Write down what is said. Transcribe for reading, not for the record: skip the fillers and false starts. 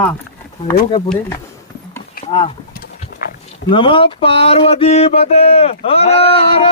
हा, येऊ काय पुढे? हा. नमो पार्वती पते, हर हर.